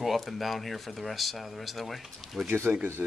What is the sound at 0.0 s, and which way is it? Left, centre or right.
Speech, centre.